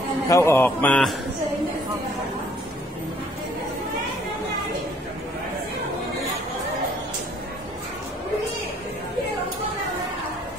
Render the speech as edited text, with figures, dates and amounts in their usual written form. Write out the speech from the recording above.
เข้าออกมา